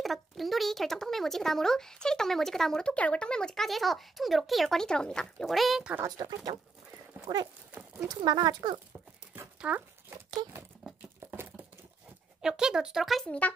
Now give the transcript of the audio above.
그다음 눈돌이 결정 떡메모지, 그 다음으로 체리 떡메모지, 그 다음으로 토끼 얼굴 떡메모지까지 해서 총 이렇게 10권이 들어갑니다. 요거를 다 넣어주도록 할게요. 요거를 엄청 많아가지고 다 이렇게 넣어주도록 하겠습니다.